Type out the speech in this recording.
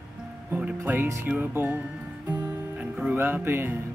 Or the place you were born and grew up in.